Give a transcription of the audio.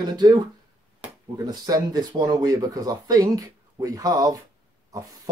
Going to do, we're going to send this one away because I think we have a